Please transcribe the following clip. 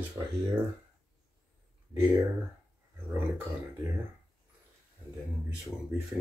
For here, there, around the corner there, and then we soon be finished.